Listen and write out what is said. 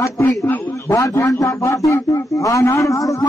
Party Bharatiya Janata party ఆనాడు.